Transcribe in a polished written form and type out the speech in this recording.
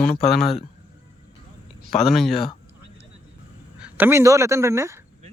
3 16 15. தம்பி, இந்த ஓவரில் எத்தனை ரன்னு?